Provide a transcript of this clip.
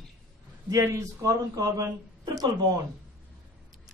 There is carbon-carbon triple bond.